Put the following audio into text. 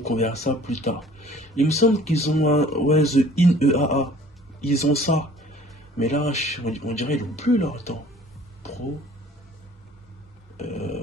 On verra ça plus tard. Il me semble qu'ils ont un. Ouais, The In EAA. Ils ont ça. Mais là, on dirait qu'ils l'ont plus là. Attends. Pro.